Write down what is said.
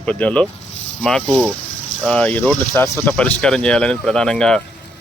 నేపథ్యంలో మాకు ఈ రోడ్లు శాశ్వత పరిష్కారం చేయాలనేది ప్రధానంగా.